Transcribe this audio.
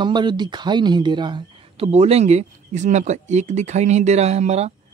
Number जो दिखाई नहीं दे रहा है, तो बोलेंगे इसमें आपका 1 दिखाई नहीं दे रहा है हमारा।